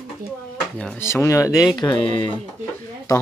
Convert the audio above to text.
Yog xyoob nyob deb kawg.